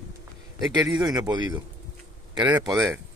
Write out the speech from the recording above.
He querido y no he podido. Querer es poder.